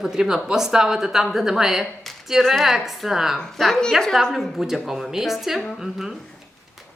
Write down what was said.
Потрібно поставити там, де немає Тірекса. Так, я ставлю в будь-якому місці. Угу.